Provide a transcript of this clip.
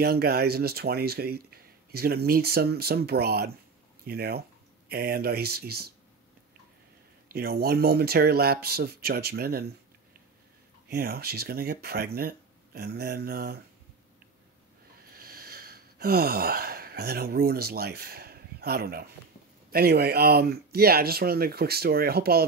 Young guy, he's in his 20s. He's going to meet some broad, and he's, one momentary lapse of judgment, and she's going to get pregnant, and then he'll ruin his life. I don't know. Anyway, yeah, I just wanted to make a quick story. I hope all of